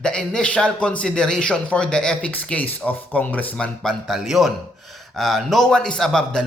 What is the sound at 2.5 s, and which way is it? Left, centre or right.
Speech, left.